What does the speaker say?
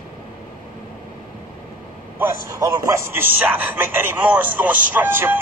West, all the rest get shot. Make Eddie Morris go and stretch your.